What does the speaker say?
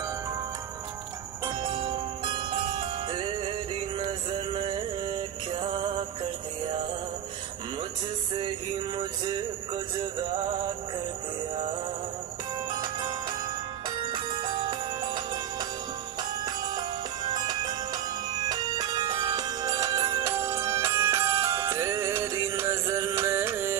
तेरी नजर ने क्या कर दिया, मुझसे ही मुझको जुदा कर दिया। तेरी नजर ने।